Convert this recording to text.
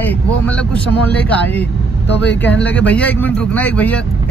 वो मतलब कुछ सामान लेकर आए तो वे कहने लगे भैया एक मिनट रुकना, एक भैया।